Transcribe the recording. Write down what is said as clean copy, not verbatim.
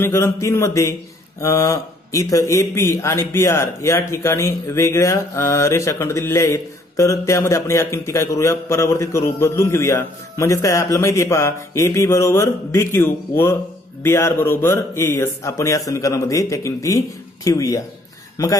समीकरण 3 मध्ये इथं AP आणि BR या ठिकाणी वेगळ्या रेषाखंड दिलेले आहेत, तर त्यामध्ये आपण या किमती काय करूया, परावर्तित करू, बदलून घेऊया. म्हणजेच काय आपल्याला माहिती आहे पहा, AP बरोबर BQ व BR बरोबर AS, आपण या समीकरणामध्ये त्या किमती ठेवूया. मग काय?